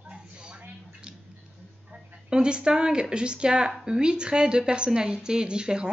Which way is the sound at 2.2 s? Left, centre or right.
Right.